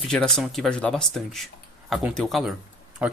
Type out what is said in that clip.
Refrigeração aqui vai ajudar bastante a conter o calor.